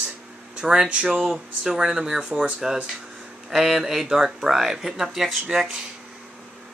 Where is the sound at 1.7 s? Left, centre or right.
Centre.